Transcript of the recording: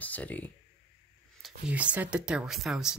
City. You said that there were thousands.